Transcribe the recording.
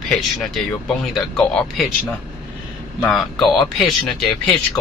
Page no ces yuav poob li ntawm 12 page no. Mas 12 page no ces page.